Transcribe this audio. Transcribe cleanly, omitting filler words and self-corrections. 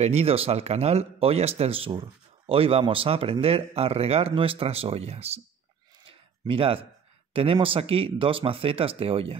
Bienvenidos al canal Ollas del Sur. Hoy vamos a aprender a regar nuestras ollas. Mirad, tenemos aquí dos macetas de olla.